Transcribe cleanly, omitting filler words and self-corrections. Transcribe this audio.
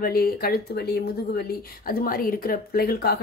வலி, கழுத்து வலி, முதுகு வலி அது மாதிரி இருக்கிற பிள்ளைகளுக்காக.